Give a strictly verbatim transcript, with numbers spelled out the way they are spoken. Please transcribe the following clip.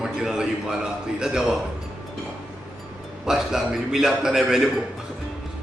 Makinalı imalatıyla devam ettim. Başlangıcı milattan evveli bu.